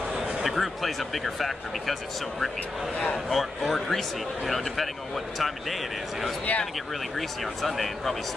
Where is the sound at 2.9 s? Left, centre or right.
Left.